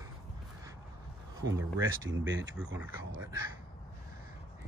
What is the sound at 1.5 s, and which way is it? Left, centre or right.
Speech, centre.